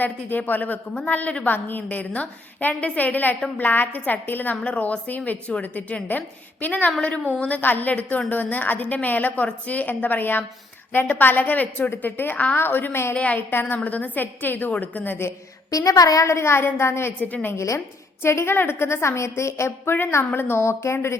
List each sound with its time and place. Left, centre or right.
0.0 s a woman's voice: left
13.1 s a woman's voice: centre
13.5 s a woman's voice: left
15.7 s a woman's voice: left
17.2 s a woman's voice: left
17.7 s a woman's voice: left